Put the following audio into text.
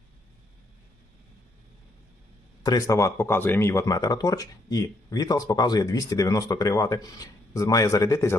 300 Вт показує мій ватметр Torch, і Vitals показує 293 Вт. Має зарядитися.